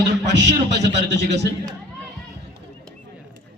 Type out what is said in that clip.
500 रुपयाचं पारितोषिक असेल.